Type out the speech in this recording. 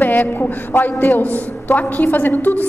Peco. Ai, Deus, estou aqui fazendo tudo.